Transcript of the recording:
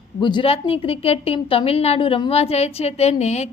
ગુજરાતની cricket team Tamil Nadu રમવા જાય છે તેને.